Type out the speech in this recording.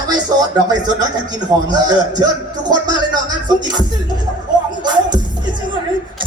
ไม่สด ดอกไม้สดน้องจะกินหอมเออเชิญทุกคนมาเลยเนาะงานสมจริง ของโอ้ยไหน